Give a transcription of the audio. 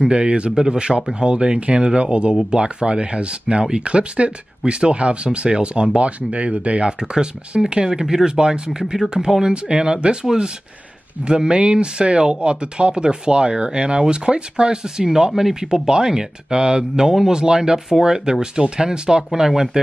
Day is a bit of a shopping holiday in Canada, although Black Friday has now eclipsed it. We still have some sales on Boxing Day, the day after Christmas. In the Canada Computers buying some computer components, and this was the main sale at the top of their flyer, and I was quite surprised to see not many people buying it. No one was lined up for it. There was still 10 in stock when I went there.